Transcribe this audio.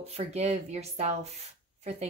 Forgive yourself for things.